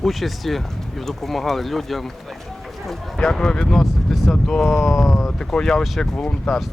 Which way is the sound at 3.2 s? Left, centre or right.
Centre.